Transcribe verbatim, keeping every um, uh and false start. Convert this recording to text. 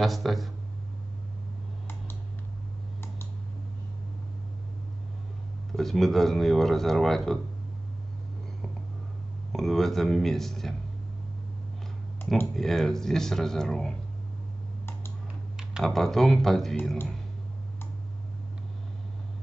Участок. То есть мы должны его разорвать вот, вот в этом месте. Ну, я его здесь разорву, а потом подвину.